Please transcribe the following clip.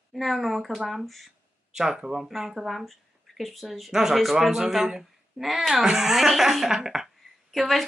Não, não acabámos. Já acabamos. Não acabámos, porque as pessoas Não, já acabámos o vídeo. Não, não é. Que eu vejo.